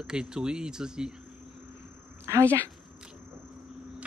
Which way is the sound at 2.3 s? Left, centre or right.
Right.